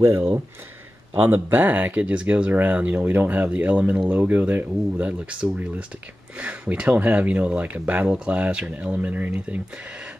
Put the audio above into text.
Well. On the back, it just goes around. You know, we don't have the Elemental logo there. Ooh, that looks so realistic. We don't have, you know, like a battle class or an element or anything.